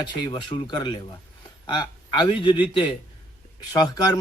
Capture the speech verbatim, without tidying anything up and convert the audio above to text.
છે એ વસૂલ કરી લેવા. આ આવી જ રીતે સહકાર.